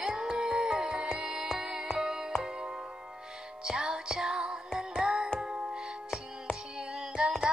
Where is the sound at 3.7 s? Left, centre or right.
Centre.